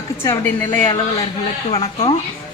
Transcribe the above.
வாக்குச்சாவடி நிலைய அலுவலர்களுக்கு வணக்கம்.